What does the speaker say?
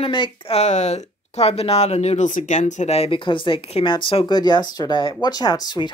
Going to make carbonara noodles again today because they came out so good yesterday. Watch out, sweetheart.